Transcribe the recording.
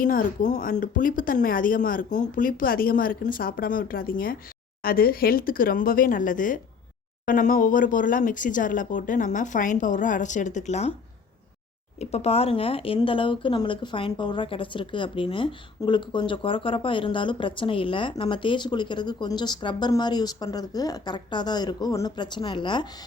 க்ளீனாக இருக்கும். அண்டு புளிப்புத்தன்மை அதிகமாக இருக்கும். புளிப்பு அதிகமாக இருக்குன்னு சாப்பிடாம விட்டுறாதீங்க, அது ஹெல்த்துக்கு ரொம்பவே நல்லது. இப்போ நம்ம ஒவ்வொரு பொருளாக மிக்ஸி ஜாரில் போட்டு நம்ம ஃபைன் பவுடராக அரைச்சி எடுத்துக்கலாம். இப்போ பாருங்கள் எந்த அளவுக்கு நம்மளுக்கு ஃபைன் பவுடராக கிடச்சிருக்கு அப்படின்னு. உங்களுக்கு கொஞ்சம் கொர கொரப்பாக இருந்தாலும் பிரச்சனை இல்லை. நம்ம தேய்ச்சி குளிக்கிறதுக்கு கொஞ்சம் ஸ்க்ரப்பர் மாதிரி யூஸ் பண்ணுறதுக்கு கரெக்டாக தான் இருக்கும், ஒன்றும் பிரச்சனை இல்லை.